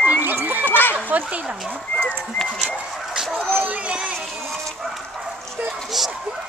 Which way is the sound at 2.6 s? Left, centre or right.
Centre.